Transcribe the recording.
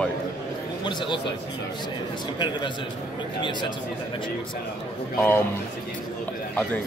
What does it look like? You say as competitive as it is, give me a sense of what that actually looks like. I think.